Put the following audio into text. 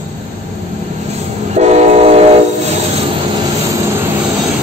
(no speech)